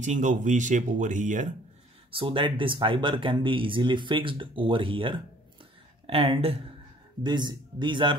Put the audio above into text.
Of V shape over here so that this fiber can be easily fixed over here, and these are